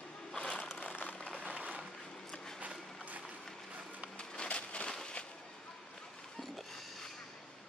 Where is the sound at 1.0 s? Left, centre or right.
Left.